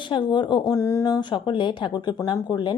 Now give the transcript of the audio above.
সাগর ও অন্য সকলে ঠাকুরকে প্রণাম করলেন।